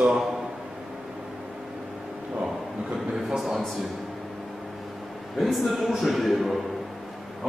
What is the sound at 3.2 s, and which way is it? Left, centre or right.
Speech, centre.